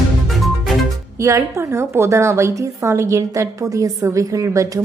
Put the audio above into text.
யாழ்ப்பாண போதனா வைத்தியசாலையின் தற்போதைய சேவைகள் மற்றும்